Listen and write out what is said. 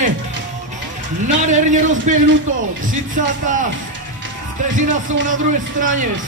Nádherně rozběhnuto, 30. vteřina jsou na druhé straně.